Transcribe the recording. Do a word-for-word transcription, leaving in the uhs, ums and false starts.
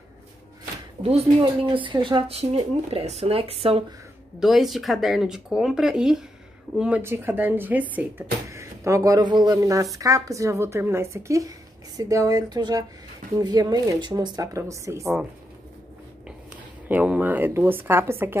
Dos miolinhos que eu já tinha impresso, né? Que são dois de caderno de compra e uma de caderno de receita. Então, agora eu vou laminar as capas, já vou terminar isso aqui. Que se der, o Elton já envia amanhã. Deixa eu mostrar pra vocês. Ó, é uma, é duas capas, essa aqui é